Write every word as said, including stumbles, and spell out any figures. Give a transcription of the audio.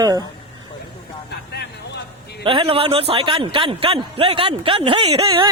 อ เฮ้ยระวังโดนสอยกันกันกันเฮ้ยกันกันเฮ้ยเฮ้ยเฮ้ย